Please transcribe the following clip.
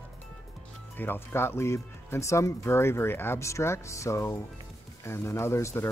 Adolph Gottlieb, and some very, very abstract, and then others that are